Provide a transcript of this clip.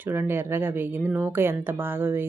చూడండి, ఎర్రగా వేగింది. నూక ఎంత బాగా.